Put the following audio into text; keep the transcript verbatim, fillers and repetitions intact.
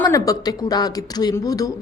ರಾಮನ ಭಕ್ತೆ ಕೂಡ ಆಗಿದ್ರು ಎಂಬುದು.